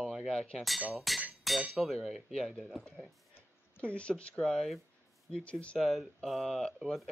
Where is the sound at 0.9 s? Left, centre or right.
Centre.